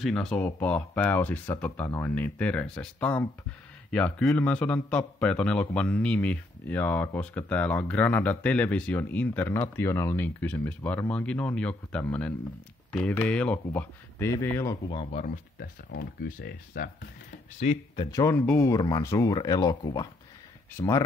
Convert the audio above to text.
Soopaa, pääosissa Terence Stamp. Ja Kylmän sodan tappajat on elokuvan nimi, ja koska täällä on Granada Television International, niin kysymys varmaankin on joku tämmönen TV-elokuva. TV-elokuva on varmasti tässä on kyseessä. Sitten John Boorman suurelokuva.